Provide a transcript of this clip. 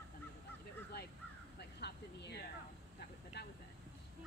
Thunder the Belly. But it was like hopped in the air. Yeah. But that was it.